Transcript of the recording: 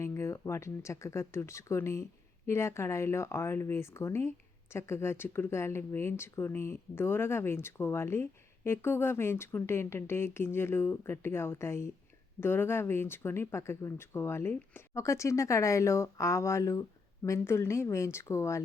వాటిని చక్కగా తుడుచుకొని ఇలా కడాయిలో ఆయిల్ వేసుకొని చక్కగా చిక్కుడుకాయలని వేయించుకొని దోరగా వేయించుకోవాలి. ఎక్కువగా వేయించుకుంటే ఏంటంటే గింజలు గట్టిగా అవుతాయి. దోరగా వేయించుకొని పక్కకి ఉంచుకోవాలి. ఒక చిన్న కడాయిలో ఆవాలు, మెంతుల్ని వేయించుకోవాలి.